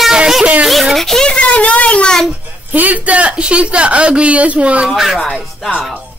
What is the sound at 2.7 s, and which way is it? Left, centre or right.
Speech, right.